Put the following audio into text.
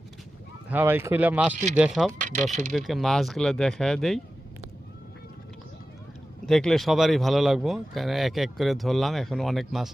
হ্যাঁ ভাই, খুইলা মাছটি দেখাও দর্শকদেরকে, মাছগুলো দেখায় দেই, দেখলে সবারই ভালো লাগবো। কারণ এক এক করে ধরলাম, এখন অনেক মাছ।